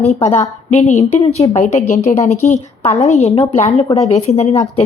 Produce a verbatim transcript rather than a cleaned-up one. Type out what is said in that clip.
పద, నేను ఇంటి నుంచి బయట గెంటేయడానికి పల్లవి ఎన్నో ప్లాన్లు కూడా వేసిందని నాకు తెలుసు.